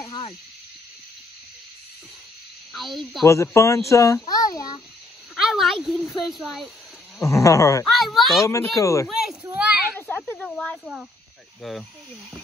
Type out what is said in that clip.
Hard. Was it fun, son? Oh, yeah. I like getting fish right. All right. I like Throw them in the cooler. Fish right. It's up in the live well. Though. Yeah.